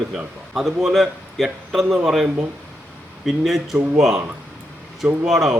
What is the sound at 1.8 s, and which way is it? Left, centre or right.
Speech, right.